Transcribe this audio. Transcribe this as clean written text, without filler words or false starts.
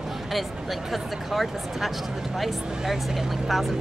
And it's like, because the card was attached to the device, the parents are getting like 1,000